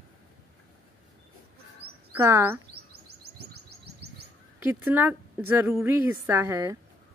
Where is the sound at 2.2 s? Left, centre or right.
Centre.